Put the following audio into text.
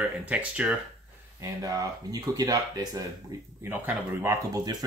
And texture. And when you cook it up, there's a, you know, kind of a remarkable difference.